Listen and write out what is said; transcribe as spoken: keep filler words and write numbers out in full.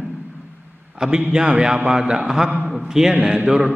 අභිඥා ව්‍යාපාද අහක් තියෙන දොරටු.